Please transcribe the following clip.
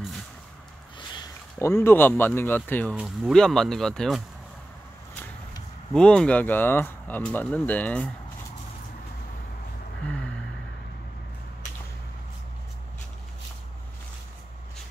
온도가 안 맞는 것 같아요. 물이 안 맞는 것 같아요. 무언가가 안 맞는데.